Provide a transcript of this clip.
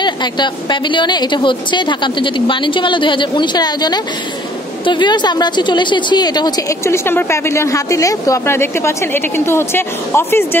একটা প্যাভিলিয়নে। এটা হচ্ছে ঢাকা আন্তর্জাতিক বাণিজ্য মেলা 2019-এর আয়োজনে। তো ভিউয়ার্স, আমরা আজকে চলে এসেছি, এটা হচ্ছে 41 নম্বর প্যাভিলিয়ন হাতিলে। তো আপনারা দেখতে পাচ্ছেন এটা কিন্তু হচ্ছে অফিস।